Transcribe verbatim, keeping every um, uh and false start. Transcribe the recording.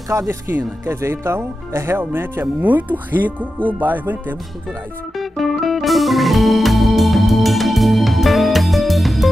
Cada esquina. Quer dizer, então, é realmente é muito rico o bairro em termos culturais.